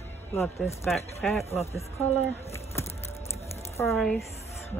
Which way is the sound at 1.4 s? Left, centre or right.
Centre.